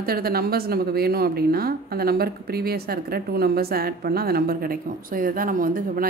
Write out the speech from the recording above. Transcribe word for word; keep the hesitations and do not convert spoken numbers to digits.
அடுத்தடுத்த நம்பர்ஸ் நமக்கு வேணும் அப்படின்னா அந்த நம்பருக்கு ப்ரீவியஸாக இருக்கிற டூ நம்பர்ஸை ஆட் பண்ணால் அந்த நம்பர் கிடைக்கும். ஸோ இதை தான் நம்ம வந்து ஃபிபோனாச்சி.